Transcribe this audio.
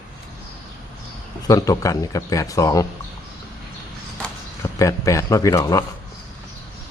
ส่วนตัวกันนี่ก็82กับ88เนาะพี่น้องเนาะ